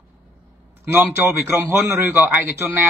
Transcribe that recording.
នាំចូលពីក្រុមហ៊ុនឬក៏ឯកជនណា។